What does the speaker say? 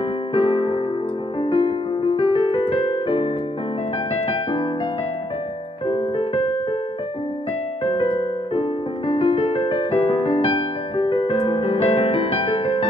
(no speech)